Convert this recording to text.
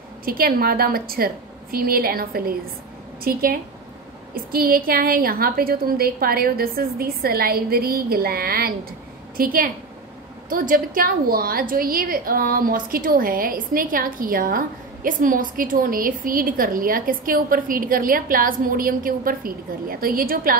ठीक है, मादा मच्छर, फीमेल एनोफिलीज, ठीक है। इसकी ये क्या है, यहाँ पे जो तुम देख पा रहे हो, this is the salivary gland, ठीक है। तो जब क्या हुआ, जो ये मॉस्किटो है, इसने क्या किया, इस मॉस्किटो ने फीड कर लिया, किसके ऊपर फीड कर लिया, प्लाज्मोडियम के ऊपर फीड कर लिया। तो ये जो